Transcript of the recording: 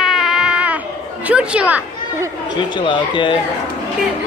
Чучело. Чучело, окей.